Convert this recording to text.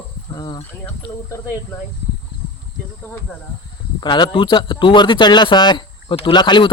आणि आपल्याला उतरता येत नाही, त्याचं तसंच झाला. पण आता तू वरती चढलास आहे, पण तुला खाली.